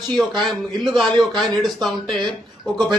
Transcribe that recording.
ఒక ఆయన ఇల్లు గాలి ఒక ఆయన ఏడుస్తా ఉంటే ఒక.